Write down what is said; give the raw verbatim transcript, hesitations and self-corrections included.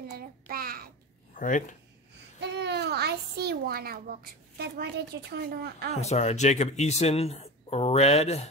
In a bag. Right? No, no, no, I see one that works. Dad, why did you turn it on? I'm sorry, Jacob Eason, red.